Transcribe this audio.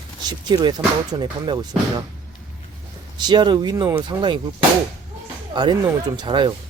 10kg에 35,000원에 판매하고 있습니다. 씨알의 윗놈은 상당히 굵고 아랫놈은 좀 자라요.